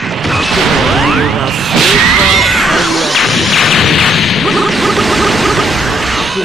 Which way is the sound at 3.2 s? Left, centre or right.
Left.